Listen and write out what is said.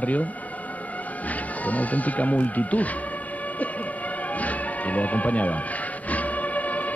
Con una auténtica multitud que lo acompañaba.